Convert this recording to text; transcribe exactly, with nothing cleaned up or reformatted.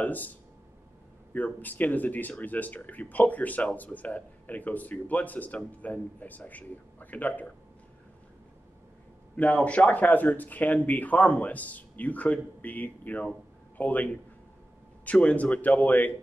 Your skin is a decent resistor. If you poke yourselves with that and it goes through your blood system, then it's actually a conductor. Now, shock hazards can be harmless. You could be, you know, holding two ends of a double A.